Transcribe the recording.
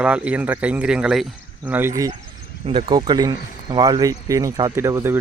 இயன்ற கைங்கரியங்களை நல்கி இந்த கோக்களின் வாழ்வை பேணி காத்திட உதவி.